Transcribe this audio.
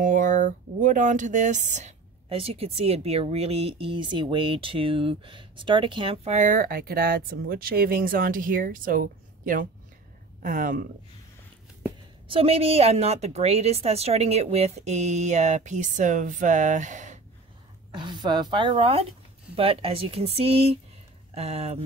More wood onto this. As you can see, it'd be a really easy way to start a campfire. I could add some wood shavings onto here. So, you know, so maybe I'm not the greatest at starting it with a piece of fire rod, but as you can see,